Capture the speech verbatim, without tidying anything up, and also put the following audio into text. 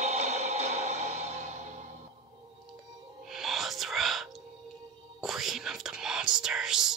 Mothra, Queen of the Monsters.